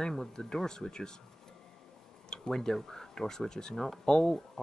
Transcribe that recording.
Same with the door switches, window door switches, you know, all.